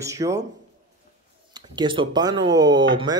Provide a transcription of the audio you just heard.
Και στο πάνω μέρος.